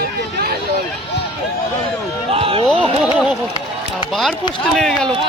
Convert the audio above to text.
ও হো হো হো, আবার পোস্টে লেগে গেল।